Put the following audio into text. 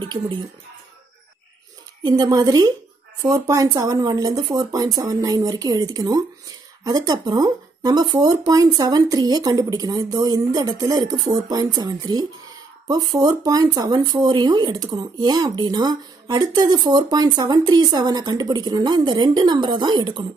முடியும். இந்த மாதிரி 4.71லேருந்து 4.79 வரைக்கும் எழுதிக்கணும். அதுக்கப்புறம் நம்ம 4.73 கண்டுபிடிக்கணும். இதோ இந்த இடத்துல இருக்குது 4.73. இப்போ 4.74ஐயும் எடுத்துக்கணும். ஏன் அப்படின்னா அடுத்தது 4.737 கண்டுபிடிக்கணும்னா இந்த ரெண்டு நம்பரை தான் எடுக்கணும்.